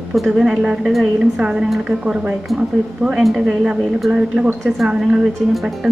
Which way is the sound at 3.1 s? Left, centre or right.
Centre.